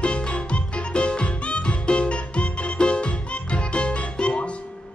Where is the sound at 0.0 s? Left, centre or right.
Left.